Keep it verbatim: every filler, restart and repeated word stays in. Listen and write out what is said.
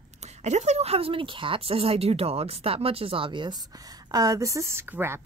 I definitely don't have as many cats as I do dogs. That much is obvious. Uh, this is Scrappy.